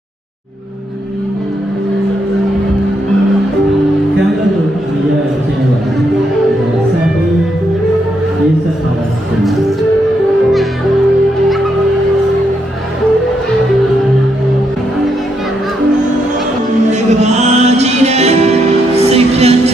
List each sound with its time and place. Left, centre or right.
16.9 s music: right